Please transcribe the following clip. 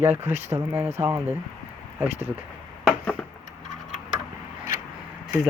Gel karıştıralım. Ben de tamam dedim. Karıştırdık. Siz de.